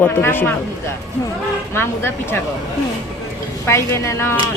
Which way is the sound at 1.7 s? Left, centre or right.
Left.